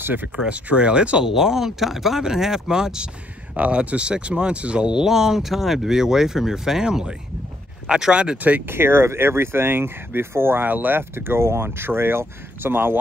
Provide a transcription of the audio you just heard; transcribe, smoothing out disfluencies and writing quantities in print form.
Pacific Crest Trail. It's a long time. 5.5 months to 6 months is a long time to be away from your family. I tried to take care of everything before I left to go on trail. So my